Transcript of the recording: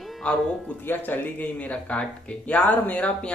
और वो कुतिया चली गई मेरा काट के। यार मेरा।